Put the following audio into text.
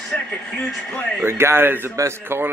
Regarded as the best corner.